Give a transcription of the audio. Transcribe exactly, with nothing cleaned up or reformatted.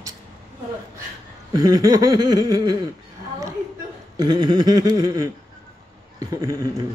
Salah itu.